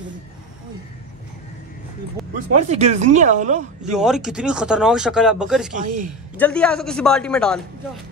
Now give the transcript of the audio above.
उस्मान से गिल्स नहीं है ना यार, कितनी खतरनाक शक्ल है बकर इसकी। जल्दी आ, किसी बाल्टी में डाल।